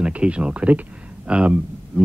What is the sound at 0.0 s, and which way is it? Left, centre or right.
Speech, right.